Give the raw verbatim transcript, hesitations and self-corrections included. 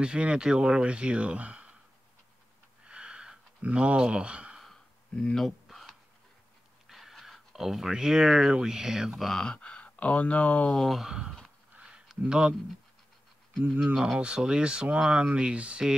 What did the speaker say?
Infinity War with you. No. Nope. Over here we have, uh, oh no, not, no, so this one is